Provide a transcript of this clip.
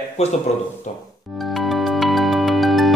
Questo prodotto.